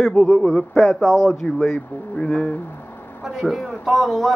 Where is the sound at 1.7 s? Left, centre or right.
Left.